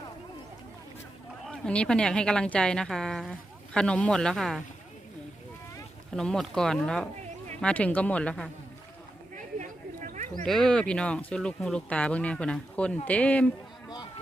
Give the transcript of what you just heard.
อันนี้แผนกให้กำลังใจนะคะ ขนมหมดแล้วค่ะ ขนมหมดก่อนแล้ว มาถึงก็หมดแล้วค่ะ คุณเด้อพี่น้องสุดลูกหูลูกตาเบิ่งแน่พุ่นนะคนเต็ม